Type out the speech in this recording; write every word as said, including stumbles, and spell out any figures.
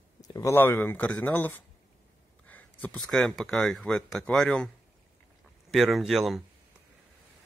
Вылавливаем кардиналов. Запускаем пока их в этот аквариум. Первым делом.